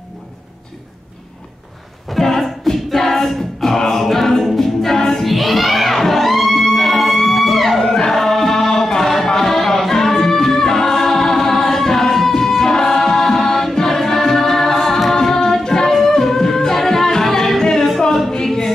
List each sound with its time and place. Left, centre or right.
2.0 s a sound: centre
2.9 s a capella: centre
5.2 s music: centre
7.8 s music: centre
8.1 s music: centre
12.6 s music: centre
13.7 s a capella: centre
15.6 s singing: centre
16.3 s music: centre
18.3 s a capella: centre